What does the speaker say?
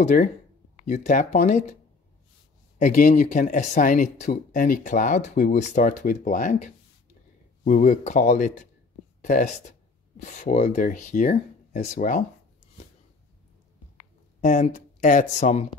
Folder, you tap on it. Again, you can assign it to any cloud. We will start with blank. We will call it test folder here as well, and add some